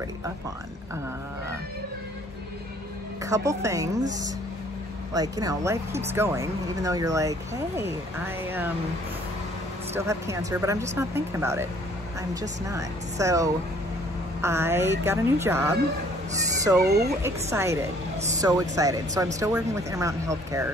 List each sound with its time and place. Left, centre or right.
3.3 s speech: centre
5.1 s speech: centre
9.9 s speech: centre
16.8 s speech: right
17.2 s speech: centre